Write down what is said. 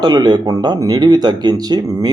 లేకుండా నిడివి తగ్గించి.